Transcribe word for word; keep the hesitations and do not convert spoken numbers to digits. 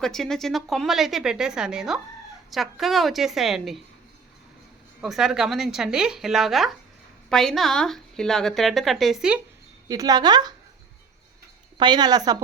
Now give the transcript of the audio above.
ఒక చిన్న చిన్న కొమ్మలు అయితే పెట్టేశాను నేను, చక్కగా వచ్చేసాయండి. ఒకసారి గమనించండి, ఇలాగా పైన ఇలాగ థ్రెడ్ కట్టేసి ఇట్లాగా పైన అలా సపోర్ట్.